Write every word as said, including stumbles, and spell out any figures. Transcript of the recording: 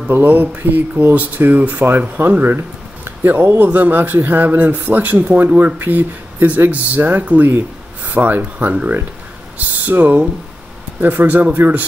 Below p equals to five hundred. Yeah, all of them actually have an inflection point where p is exactly five hundred. So, yeah, for example, if you were to